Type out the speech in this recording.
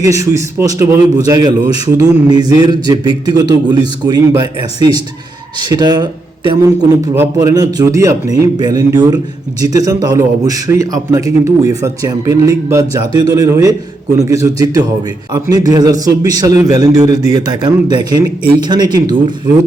সুস্পষ্টভাবে বোঝা গেল শুধু নিজের যে ব্যক্তিগত গোল স্কোরিং বা অ্যাসিস্ট সেটা তেমন কোনো প্রভাব পড়ে না। যদি আপনি ব্যালন ডি'অর জিতে চান তাহলে অবশ্যই আপনাকে কিন্তু UEFA champion league বা জাতীয় দলের হয়ে কোনো কিছু জিততে হবে। আপনি 2024 সালের ব্যালন ডি'অরের দিকে তাকান, দেখেন এইখানে কিন্তু